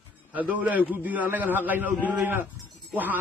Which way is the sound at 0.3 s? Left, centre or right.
Right.